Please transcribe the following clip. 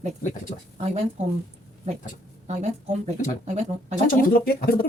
Late. Late. 다시 찍어 다시. I went home late. 다시. I went home late. 끊지 말고. I went home. I went home. 천천히 부드럽게 앞에서부터.